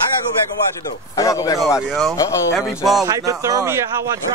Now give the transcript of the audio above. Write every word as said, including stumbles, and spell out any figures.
I gotta go back and watch it though. I gotta go back and watch it. Yo. Uh-oh. Every ball was not hard. Hypothermia, how I